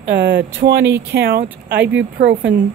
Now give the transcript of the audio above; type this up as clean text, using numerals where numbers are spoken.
20 count ibuprofen